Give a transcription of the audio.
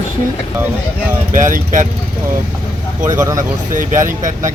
Bearing pad পরে ঘটনা ঘটছে। এই বেয়ারিং প্যাড নাকি।